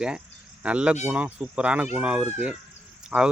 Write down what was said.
நல்ல குணம், சூப்பரான குணம் அவருக்கு.